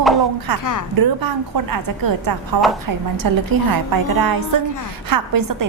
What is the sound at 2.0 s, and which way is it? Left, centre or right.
A woman's voice, right.